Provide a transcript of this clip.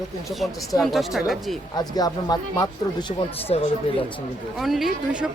350 টাকা 50 টাকা, জি। আজকে আপনি মাত্র 250 টাকা করে পেয়ে যাচ্ছেন কিন্তু। অনলি 200।